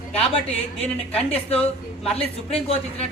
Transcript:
కాబట్టి దీనిని ఖండిస్తూ మళ్ళీ సుప్రీంకోర్టు ఇచ్చిన.